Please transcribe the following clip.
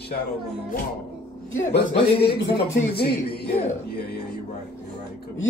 Shadows on the wall. Yeah, but it could come from the TV. Yeah, you're right. You're right. It could be.